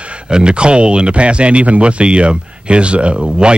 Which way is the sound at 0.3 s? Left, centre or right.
Right.